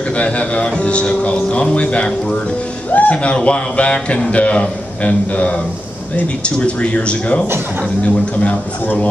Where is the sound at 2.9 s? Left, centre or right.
Left.